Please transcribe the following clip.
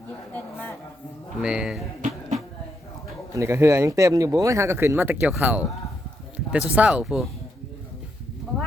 เต้นมาก แม่ อันนี้ก็เหือยังเต็มอยู่โบ้ยหาก็ขึ้นมาแต่เกี่ยวข้าวแต่เช้าๆพู้น บ่ว่